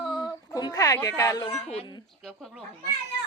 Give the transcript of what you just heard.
คุ้มค่าแก่การลงทุน เกือบเครื่องโลกนะ